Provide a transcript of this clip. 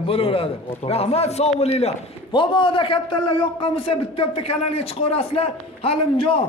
Bo'laveradi. Rahmat, sog' bo'linglar. Mabodo kattalar yoqqan bo'lsa, bitta-bitta kanalga chiqaverasizlar. Halimjon.